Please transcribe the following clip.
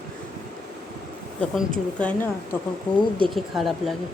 যখন চুলকায় না তখন খুব দেখে খারাপ লাগে।